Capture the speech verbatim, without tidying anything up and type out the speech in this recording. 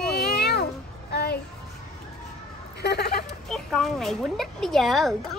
Ơi. Cái con này quýnh đít bây giờ. Con.